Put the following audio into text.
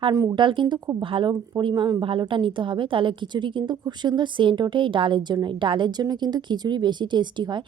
আর মুগ ডাল কিন্তু খুব ভালো পরিমাণ ভালোটা নিতে হবে, তাহলে খিচুড়ি কিন্তু খুব সুন্দর সেন্ট ওঠে এই ডালের জন্য। ডালের জন্য কিন্তু খিচুড়ি বেশি টেস্টি হয়।